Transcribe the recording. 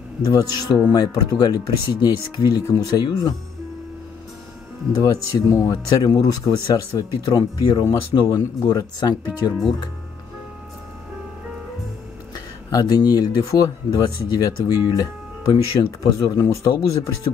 26 мая Португалия присоединяется к Великому Союзу. 27-го царем русского царства Петром I основан город Санкт-Петербург. А Даниэль Дефо 29 июля помещен к позорному столбу за преступление.